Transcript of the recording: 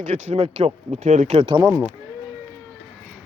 Geçirmek yok. Bu tehlikeli, tamam mı?